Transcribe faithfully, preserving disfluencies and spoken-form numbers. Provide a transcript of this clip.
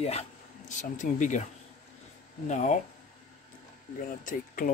Yeah, something bigger. Now I'm gonna take close.